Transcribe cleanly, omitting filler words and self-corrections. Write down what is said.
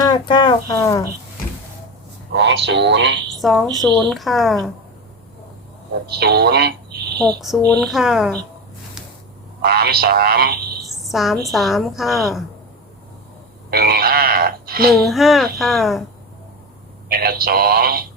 59ค่ะ 20 20ค่ะ 60 60ค่ะ 33 33ค่ะ 15 15ค่ะ 82